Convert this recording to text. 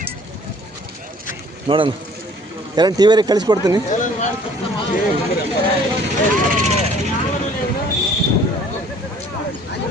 ನೋಡೋಣ, ಯಾರನ್ನ ಟಿವಿಯಲ್ಲಿ ಕಳಿಸ್ಕೊಡ್ತೀನಿ.